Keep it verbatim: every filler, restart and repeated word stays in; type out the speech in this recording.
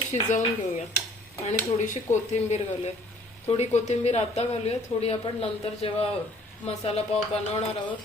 शिजवून घेऊया आणि थोडीशी कोथिंबीर घालूया. थोडी कोथिंबीर आता घालूया, थोडी आपण नंतर जेव्हा मसाला पाव बनवणार आहोत.